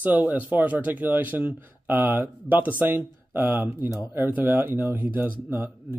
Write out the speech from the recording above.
So as far as articulation, about the same. You know, everything out, you know, he does not,